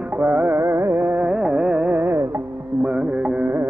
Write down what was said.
(no speech)